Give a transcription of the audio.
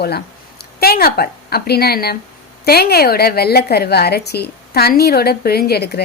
போகலாம். தேங்காய் பால் அப்படின்னா என்ன? தேங்காயோட வெள்ளைக்கருவை அரைச்சி தண்ணீரோட பிழிஞ்சு எடுக்கிற.